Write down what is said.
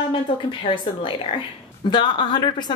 Mental comparison later. The 100%